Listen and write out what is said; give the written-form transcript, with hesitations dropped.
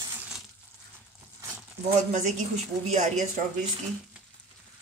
बहुत मज़े की खुशबू भी आ रही है स्ट्रॉबेरीज़ की।